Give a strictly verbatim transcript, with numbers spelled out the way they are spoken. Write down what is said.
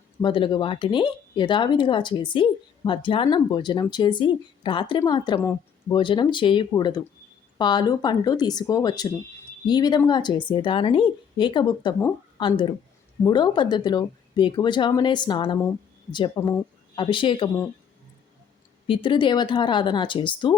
మొదలగు వాటిని యథావిధిగా చేసి మధ్యాహ్నం భోజనం చేసి రాత్రి మాత్రము భోజనం చేయకూడదు. పాలు పండ్లు తీసుకోవచ్చును. ఈ విధంగా చేసేదానిని ఏకభుక్తము అందురు. మూడవ పద్ధతిలో వేకువజామునే స్నానము, జపము, అభిషేకము, పితృదేవతారాధన చేస్తూ.